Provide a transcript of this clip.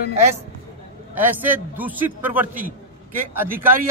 ऐसे दूषित प्रवृत्ति के अधिकारी।